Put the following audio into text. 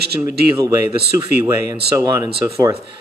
Christian medieval way, the Sufi way, and so on and so forth.